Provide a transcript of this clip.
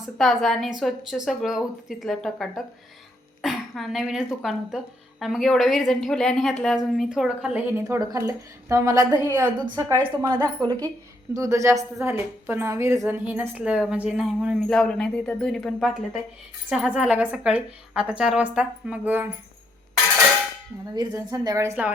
असं ताजं आणि स्वच्छ सगळं होतं तिथलं टकाटक. नवीनच दुकान होतं. आणि मग एवढं विरजण ठेवले आणि ह्यातलं अजून मी थोडं खाल्लं, ह्याने थोडं खाल्लं. तर मला दही दूध सकाळीच तुम्हाला दाखवलं की दूध जास्त झाले, पण विरजण ही नसलं म्हणजे नाही म्हणून मी लावलं नाही. तर इथं दोन्ही पण पातल्यात आहे. चहा झाला का सकाळी आता 4 वाजता, मग विरजण संध्याकाळीच लावा.